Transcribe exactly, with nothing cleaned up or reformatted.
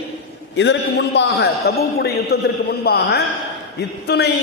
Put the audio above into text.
இதற்கு முன்பாக, தபூக்குடைய யுத்தத்திற்கு முன்பாக இத்துணை.